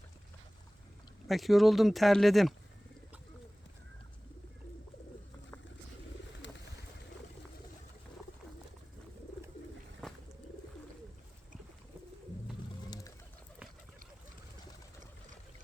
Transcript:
Bak yoruldum, terledim.